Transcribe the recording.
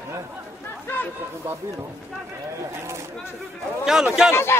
Κι άλλο, κι άλλο.